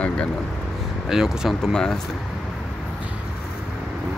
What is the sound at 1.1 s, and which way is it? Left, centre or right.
Speech, centre.